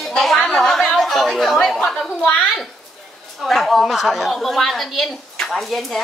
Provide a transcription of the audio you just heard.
เมื่อวานมันไปเอาของเฉยผ่อนกันเมื่อวาน ไม่ใช่ ออกเมื่อวานตอนเย็น หวานเย็นแท้